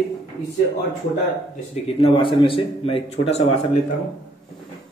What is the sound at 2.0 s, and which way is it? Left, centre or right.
A man's voice, left.